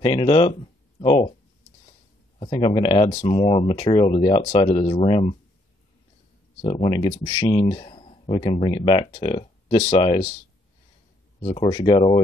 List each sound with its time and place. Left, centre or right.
0.0 s speech: centre
2.3 s speech: left
6.6 s speech: left
11.4 s speech: left